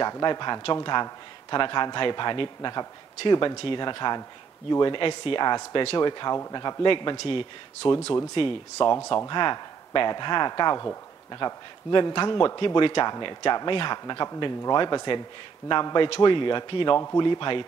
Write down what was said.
จาคได้ผ่านช่องทางธนาคารไทยพาณิชย์นะครับ ชื่อบัญชีธนาคาร UNHCR Special Account นะครับ เลขบัญชี 004-225-8596 นะครับ เงินทั้งหมดที่บริจาคเนี่ยจะไม่หักนะครับ 100%นำไปช่วยเหลือพี่น้องผู้ลี้ภัย